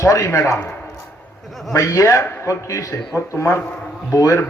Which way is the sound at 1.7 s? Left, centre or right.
Left.